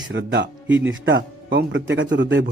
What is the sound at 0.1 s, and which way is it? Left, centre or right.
Speech, right.